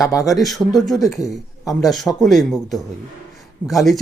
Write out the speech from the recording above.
বাগানের সৌন্দর্য দেখে আমরা সকলেই মুগ্ধ হই। গালিচা।